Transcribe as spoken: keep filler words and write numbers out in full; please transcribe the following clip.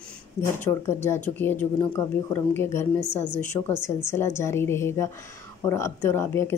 घर छोड़कर जा चुकी है। जुगनू का भी खुर्रम के घर में साजिशों का सिलसिला जारी रहेगा और अब तो राबिया के।